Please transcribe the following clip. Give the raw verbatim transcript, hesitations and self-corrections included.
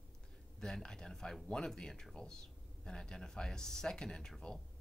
Then identify one of the intervals, then identify a second interval.